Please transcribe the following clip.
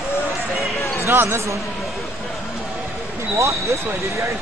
He's not on this one. He walked this way, did he already?